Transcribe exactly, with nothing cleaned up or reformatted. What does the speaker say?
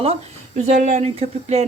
Üzerlerinin köpüklerini